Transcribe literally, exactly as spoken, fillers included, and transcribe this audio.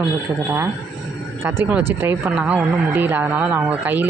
இருக்குது இதில். கத்திரிக்கோல் வச்சு ட்ரை பண்ணாங்க, ஒன்றும் முடியல. அதனால் நான் அவங்க கையில்.